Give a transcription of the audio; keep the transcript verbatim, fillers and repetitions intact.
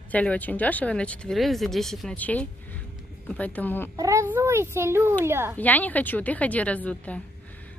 Взяли очень дешево, на четверых за десять ночей. Поэтому... Разуйся, Люля. Я не хочу, ты ходи разутая.